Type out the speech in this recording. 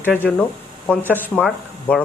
এটার জন্য 50 মার্ক।